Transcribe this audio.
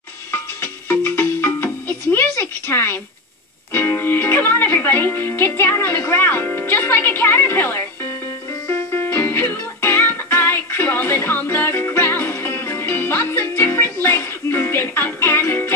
It's music time. Come on, everybody. Get down on the ground, just like a caterpillar. Who am I crawling on the ground? Lots of different legs moving up and